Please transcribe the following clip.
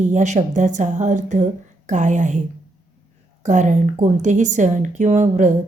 या शब्दाचा अर्थ काय आहे, कारण कोणतेही सण किंवा व्रत.